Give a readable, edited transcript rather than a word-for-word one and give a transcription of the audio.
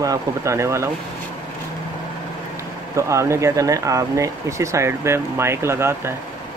मैं आपको बताने वाला हूँ। तो आपने क्या करना है, आपने इसी साइड पे माइक लगा होता है।